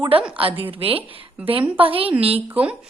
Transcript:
அதிர்வே வெம்பகை நீக்கும்.